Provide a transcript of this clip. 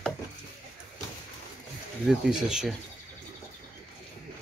2000.